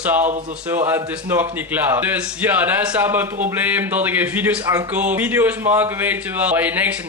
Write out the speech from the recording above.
S'avonds of zo en het is nog niet klaar. Dus ja, dat is samen het probleem dat ik in video's aankom. Video's maken, weet je wel, waar je niks in.